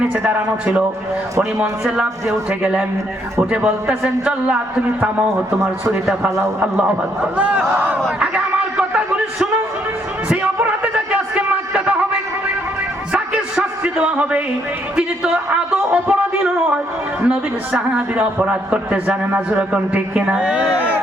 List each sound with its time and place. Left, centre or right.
0.2 s a man's voice: centre
5.5 s a man's voice: right
6.1 s a man's voice: centre
6.6 s a man's voice: centre
8.2 s a sound: centre
13.1 s music: centre
15.4 s a man's voice: centre